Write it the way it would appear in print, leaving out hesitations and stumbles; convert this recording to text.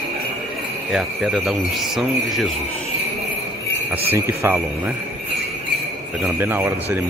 É a pedra da unção de Jesus. Assim que falam, né? Pegando bem na hora da cerimônia.